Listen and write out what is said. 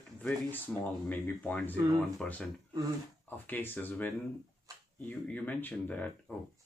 Very small, maybe 0.01% of cases when you mentioned that, oh,